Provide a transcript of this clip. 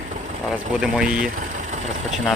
Зараз будемо її розпочинати.